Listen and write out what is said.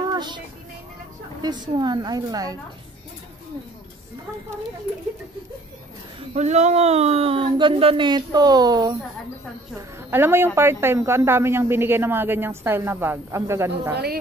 Gosh. This one I like. Wala nga, ang ganda nito. Alam mo yung part-time ko, ang dami niyang binigay ng mga ganyang style na bag. Ang gaganda.